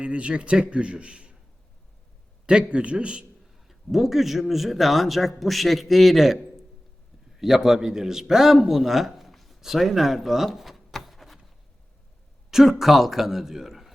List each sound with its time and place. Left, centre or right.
0.0 s a man's voice: right
2.5 s a man's voice: right
3.5 s speech: centre
12.5 s a man's voice: centre